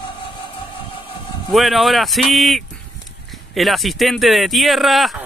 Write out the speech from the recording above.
Bueno, ahora sí, el asistente de tierra.